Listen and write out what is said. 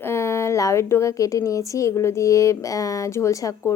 লাউয়ের ডোকা কেটে নিয়েছি, এগুলো দিয়ে ঝোল শাক।